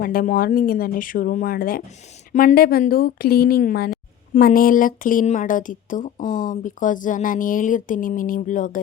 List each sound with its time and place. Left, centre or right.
0.0 s speech: left